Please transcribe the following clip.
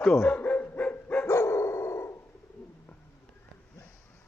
Go.